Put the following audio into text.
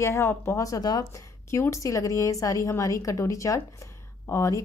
है और बहुत ज़्यादा क्यूट सी लग रही है ये सारी हमारी कटोरी चाट। और ये।